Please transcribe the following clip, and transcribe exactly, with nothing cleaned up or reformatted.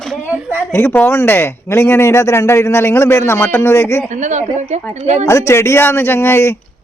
എനിക്ക് പോവണ്ടേ? നിങ്ങളിങ്ങനെ ഇതിന്റെ അകത്ത് രണ്ടാൾ ഇരുന്നാൽ നിങ്ങളും വരുന്ന മട്ടന്നൂരേക്ക്? അത് ചെടിയാന്ന് ചങ്ങായി.